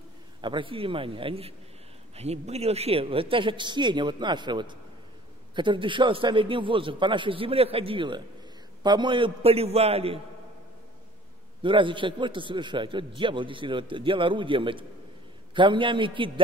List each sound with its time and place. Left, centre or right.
0.4 s a man's voice: centre
11.6 s a man's voice: centre